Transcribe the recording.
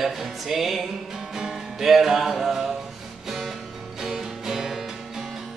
Everything that I love.